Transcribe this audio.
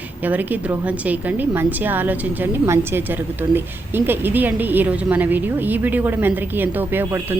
ఎవరికి ద్రోహం చేయకండి, మంచిగా ఆలోచించండి, మంచిగా జరుగుతుంది. ఇంకా ఇది అండి ఈరోజు మన వీడియో. ఈ వీడియో కూడా మీ అందరికీ ఎంతో ఉపయోగపడుతుంది.